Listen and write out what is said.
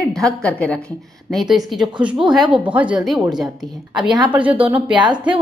ढक करके रखें, नहीं तो इसकी जो खुशबू है वो बहुत जल्दी उड़ जाती है। अब यहाँ पर जो दोनों प्याज थे